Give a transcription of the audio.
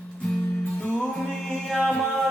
তুমি আমার।